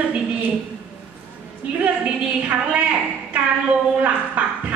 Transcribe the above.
อกดีๆ เลือกดีๆ ครั้งแรก การลงหลักปักฐ